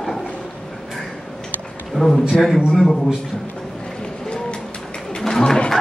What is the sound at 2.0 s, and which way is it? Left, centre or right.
Speech, centre.